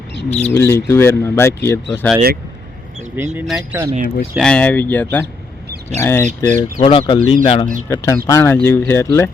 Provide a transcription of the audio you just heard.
ઓલી તુવેરમાં બાકી હતો સાહેબ, લીંદી નાખ્યો ને પછી અહીંયા આવી ગયા હતા. અહીંયા તે થોડોક જ લીંદાણો, કઠણ પાણા જેવું છે એટલે.